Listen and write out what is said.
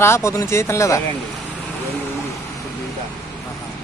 పొద్దు నుంచి తినలేదా? లేదండి, ఉంది ఇప్పుడు తింటా.